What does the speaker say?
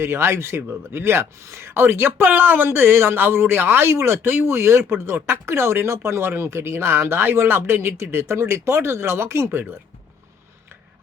தெரியும், ஆய்வு செய்பவர் இல்லையா? அவர் எப்பெல்லாம் வந்து அந்த அவருடைய ஆய்வில் தொய்வு ஏற்படுதோ டக்குன்னு அவர் என்ன பண்ணுவாருன்னு கேட்டிங்கன்னா, அந்த ஆய்வெல்லாம் அப்படியே நிறுத்திட்டு தன்னுடைய தோட்டத்தில் வாக்கிங் போயிடுவார்.